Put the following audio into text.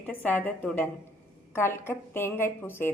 சாதத்துடன் 1/4 cup தேங்காய் பூ.